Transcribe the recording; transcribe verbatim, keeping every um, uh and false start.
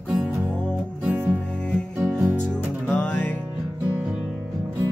Come home with me tonight.